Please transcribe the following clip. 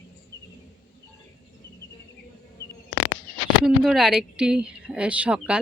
সুন্দর আরেকটি সকাল।